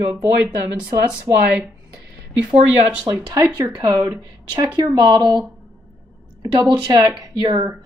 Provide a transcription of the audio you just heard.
Avoid them. And so that's why before you actually type your code, check your model, double check your